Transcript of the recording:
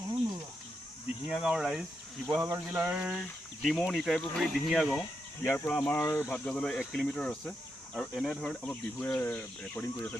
দিহিঙীয়া গাঁৱৰ ৰাইজ, শিৱসাগৰ জিলাৰ ডিমৌ নিতাইপুখুৰী দিহিঙীয়া গাঁও, ইয়াৰ পৰা আমাৰ ভাতগাজলৈ 1 কিলোমিটাৰ আছে। আৰু এনেধৰণে আমাৰ বিহুৱে ৰেকৰ্ডিং কৰি আছে।